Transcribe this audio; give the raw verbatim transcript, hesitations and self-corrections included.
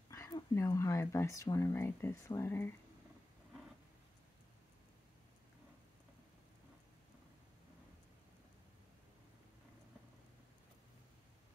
I don't know how I best want to write this letter.